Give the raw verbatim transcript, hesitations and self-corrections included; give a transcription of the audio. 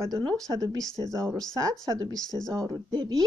و نه، صد و بیست هزار و صد، صد و بیست هزار و دویست.